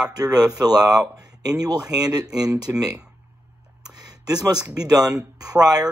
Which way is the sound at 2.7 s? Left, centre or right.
Right.